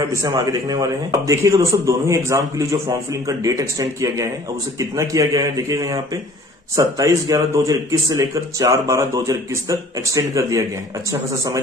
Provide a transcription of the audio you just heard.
इसे हम आगे देखने वाले हैं। अब देखिएगा दोस्तों, दोनों ही एग्जाम के लिए जो फॉर्म फिलिंग का डेट एक्सटेंड किया गया है, अब उसे कितना किया गया है देखिएगा यहाँ पे 27/11/2021 से लेकर 4/12/2021 तक एक्सटेंड कर दिया गया है। अच्छा खासा समय।